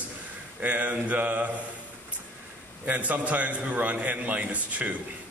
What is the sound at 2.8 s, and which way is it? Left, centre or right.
Speech, right.